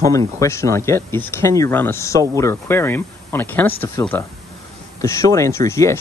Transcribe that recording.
Common question I get is, can you run a saltwater aquarium on a canister filter? The short answer is yes,